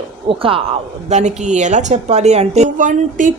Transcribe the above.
ఒక దానికి ఎలా చెప్పాలి అంటే ఎటువంటి.